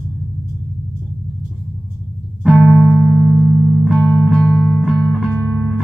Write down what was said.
(no speech)